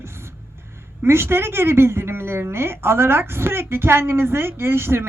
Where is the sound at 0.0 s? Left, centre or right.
Right.